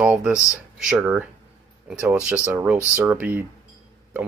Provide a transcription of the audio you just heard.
This sugar until it's just a real syrupy,